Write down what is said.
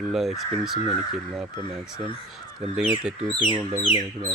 എക്സ്പീരിയൻസൊന്നും എനിക്കില്ല. അപ്പോൾ മാക്സിമം എന്തെങ്കിലും തെറ്റുകുറ്റങ്ങളുണ്ടെങ്കിൽ എനിക്ക്.